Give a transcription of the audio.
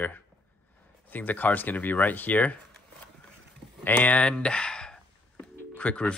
I think the car's gonna be right here. And quick review.